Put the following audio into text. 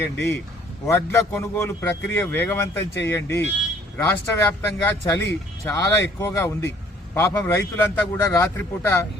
చేయండి. వడ్ల కొనుగోలు ప్రక్రియ వేగవంతం చేయండి. రాష్ట్ర వ్యాప్తంగా చలి చాలా ఎక్కువగా ఉంది. పాపం రైతులంతా కూడా రాత్రిపూట